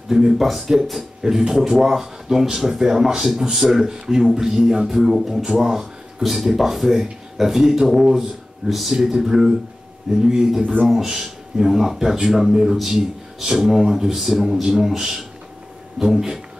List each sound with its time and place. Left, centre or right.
0.1 s speech: centre
0.4 s speech: centre
5.1 s speech: centre
5.4 s speech: centre
10.6 s speech: right
10.9 s speech: centre